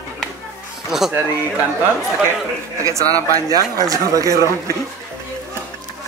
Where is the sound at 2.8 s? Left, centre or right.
Right.